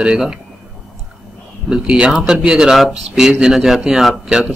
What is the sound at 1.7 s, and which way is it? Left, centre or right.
Speech, centre.